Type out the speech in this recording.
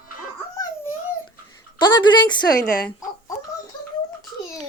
Ama ne? Bana bir renk söyle. Ama tanıyorum ki.